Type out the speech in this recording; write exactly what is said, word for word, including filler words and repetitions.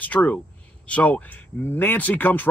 True. So Nancy comes from